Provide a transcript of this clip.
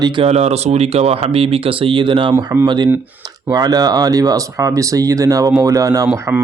അലാ റസൂലിക വ ഹബീബിക സയ്യിദന മുഹമ്മദിൻ വഅലാ ആലി വ അസ്ഹാബി സയ്യിദന വ മൗലാന മുഹമ്മദ്.